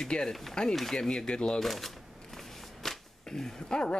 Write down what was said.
Get it. I need to get me a good logo. All right.